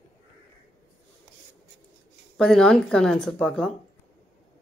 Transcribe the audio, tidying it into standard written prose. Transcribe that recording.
14க்கான answer பார்க்கலாம்.